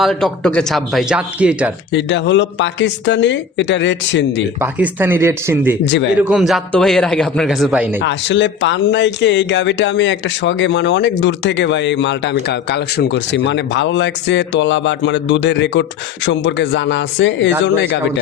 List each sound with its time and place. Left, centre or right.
0.0 s a man's voice: centre
1.9 s speech: left
4.6 s speech: centre
5.8 s speech: left
6.2 s a man's voice: centre
8.0 s speech: left